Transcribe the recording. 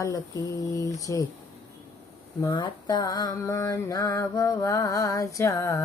કી જય. માતા મનાવવા.